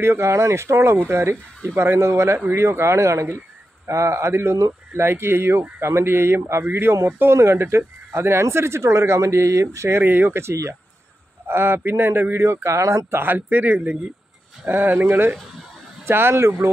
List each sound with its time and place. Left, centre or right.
0.0 s speech: right
10.4 s speech: right
11.4 s speech: right
13.2 s speech: right